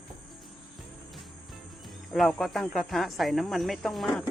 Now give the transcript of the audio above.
เราก็ตั้งกระทะใส่น้ำมันไม่ต้องมาก